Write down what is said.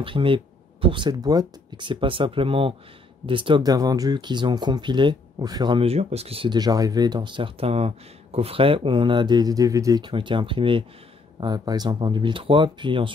Imprimés pour cette boîte et que c'est pas simplement des stocks d'invendus qu'ils ont compilés au fur et à mesure, parce que c'est déjà arrivé dans certains coffrets où on a des DVD qui ont été imprimés par exemple en 2003, puis ensuite.